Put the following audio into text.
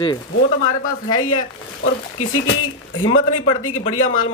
वो तो हमारे पास है ही है, और किसी की हिम्मत नहीं पड़ती कि बढ़िया माल।